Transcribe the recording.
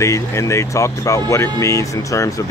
And they talked about what it means in terms of